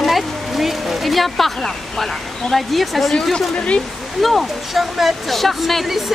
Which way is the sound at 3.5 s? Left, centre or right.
Left.